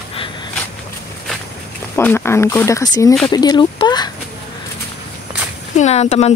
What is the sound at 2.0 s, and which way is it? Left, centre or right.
Speech, centre.